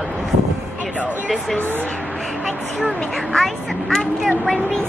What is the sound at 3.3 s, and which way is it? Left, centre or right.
Speech, centre.